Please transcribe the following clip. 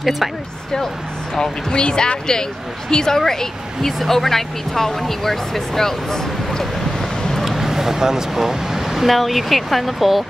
It's fine. He wears stilts. Oh, he When he's acting, he's over 8. He's over 9 feet tall when he wears his stilts. Can I climb this pole? No, you can't climb the pole.